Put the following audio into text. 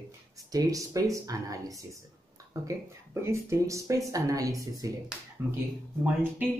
State space analysis. Okay, അപ്പോൾ ഈ state space അനാലിസിസിൽ നമുക്ക് മൾട്ടി